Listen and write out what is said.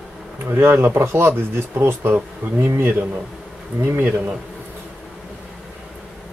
Реально прохлады здесь просто немерено. Немерено.